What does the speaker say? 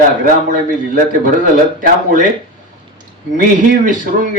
आग्रहामुळे मी लिहिलं ते बरं झालं. त्यामुळे मीही विसरून.